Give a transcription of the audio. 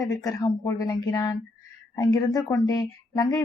விக்கிரகம் போல் விளங்கினான். அங்கிருந்து கொண்டே லங்கை.